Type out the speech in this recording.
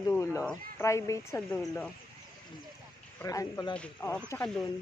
Dulo. Private sa dulo. Private pala dito. Oo, tsaka dun.